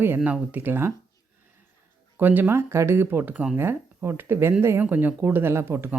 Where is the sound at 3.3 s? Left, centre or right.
Centre.